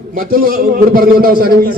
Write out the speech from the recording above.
മറ്റൊന്ന് കൂടി പറഞ്ഞുകൊണ്ട് അവസാനം ഈ.